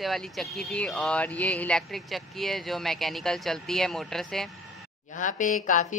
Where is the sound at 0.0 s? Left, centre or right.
Centre.